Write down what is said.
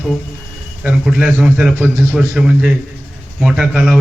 कारण कुठल्या संस्थेला 25 वर्ष म्हणजे मोठा कालावधी.